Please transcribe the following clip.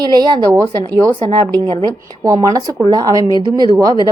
உண்மையிலேயே அந்த யோசனை அப்படிங்கிறது உன் மனசுக்குள்ளே அவன் மெது மெதுவாக விதை.